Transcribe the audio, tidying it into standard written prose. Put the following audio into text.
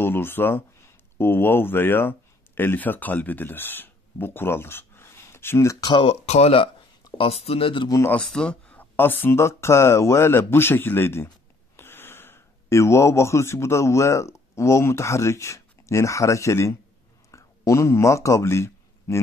Olursa o vav veya elife kalbedilir. Bu kuraldır. Şimdi kala aslı nedir bunun aslı? Aslında kavele bu şekildeydi. Vav bakıyoruz ki burada ve vav müteharrik, yani harekeli. Onun makabli.